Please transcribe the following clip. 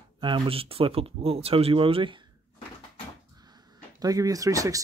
And we'll just flip up the little toesy woesy. Did I give you a 360?